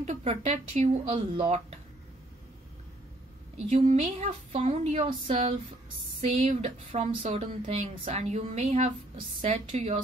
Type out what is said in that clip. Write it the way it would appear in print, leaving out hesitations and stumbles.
To protect you a lot. You may have found yourself saved from certain things, and you may have said to